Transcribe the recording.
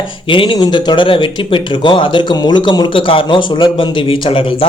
எனினும் இந்த தொடரை வெற்றி பெற்றிருக்கோம். அதற்கு முழுக்க முழுக்க காரணம் சுழற்பந்து வீச்சாளர்கள் தான்.